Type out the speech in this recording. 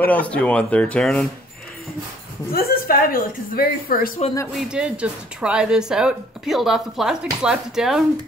What else do you want there, Tiernan? So this is fabulous because the very first one that we did, just to try this out, I peeled off the plastic, slapped it down.